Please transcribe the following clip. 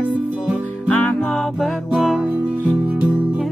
Merciful, I'm all but washed.